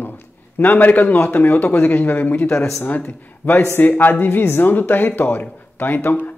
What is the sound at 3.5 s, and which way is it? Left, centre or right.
Speech, left.